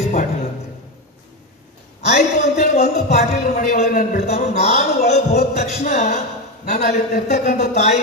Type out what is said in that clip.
ಪಾಟೀಲ್ ಅಂತ. ಆಯ್ತು ಅಂತೇಳಿ ಒಂದು ಪಾಟೀಲ್ ಮನೆಯೊಳಗೆ ನಾನು ಬಿಡ್ತಾನು. ನಾನು ಒಳಗೆ ಹೋದ ತಕ್ಷಣ ನಾನು ಅಲ್ಲಿ ಇರ್ತಕ್ಕಂಥ ತಾಯಿ.